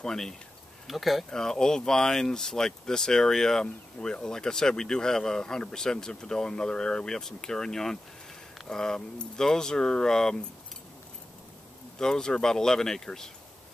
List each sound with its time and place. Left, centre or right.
0.0 s speech: centre
0.8 s speech: centre
1.3 s speech: centre
12.0 s speech: centre